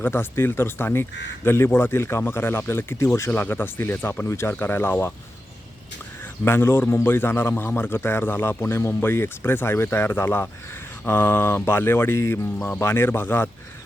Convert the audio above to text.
लागत असतील तर स्थानिक गल्लीबोळातील कामं करायला आपल्याला किती वर्ष लागत असतील याचा आपण विचार करायला हवा. बँगलोर मुंबई जाणारा महामार्ग तयार झाला, पुणे मुंबई एक्सप्रेस हायवे तयार झाला, बालेवाडी बाणेर भागात.